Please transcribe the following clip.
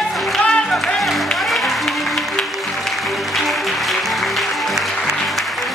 Palmas, María.